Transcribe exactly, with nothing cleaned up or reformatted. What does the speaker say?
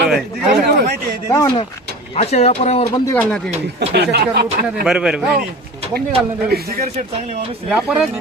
काय म्हणणं, अशा व्यापाऱ्यांवर बंदी घालण्यात यावी, शेतकरी लुटण्यात यावी. बरोबर, का हो? बंदी घालण्यात यावी व्यापारच.